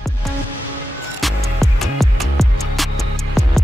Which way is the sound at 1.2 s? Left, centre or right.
Centre.